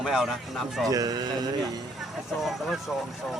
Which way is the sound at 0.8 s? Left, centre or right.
Right.